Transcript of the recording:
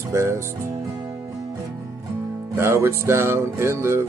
Best. Now it's down in the